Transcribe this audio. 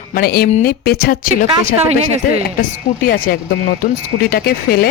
মানে এমনি পেছাচ্ছিল, পেছাতে পেছাতে একটা স্কুটি আছে একদম নতুন, স্কুটিটাকে ফেলে।